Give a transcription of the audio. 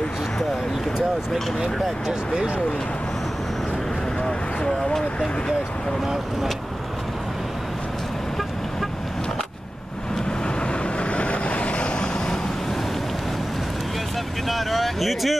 Just, you can tell it's making an impact just visually. So I want to thank the guys for coming out tonight. You guys have a good night, all right? You too.